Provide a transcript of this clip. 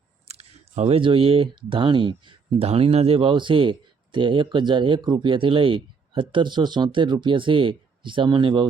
હવે જોઈએ ધાણી. ધાણીના જે ભાવ છે તે 1001 રૂપિયાથી લઈ 1776 રૂપિયા છે, સામાન્ય ભાવ.